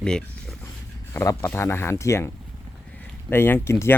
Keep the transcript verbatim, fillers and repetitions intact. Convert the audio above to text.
เบรก รับประทานอาหารเที่ยง ได้หยังกินเที่ยง